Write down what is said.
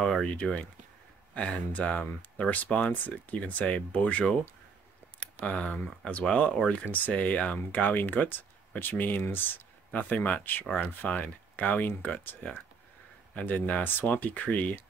How are you doing? And the response, you can say boozhoo as well, or you can say gaawiin gut, which means nothing much, or I'm fine. Gaawiin gut, yeah. And in Swampy Cree,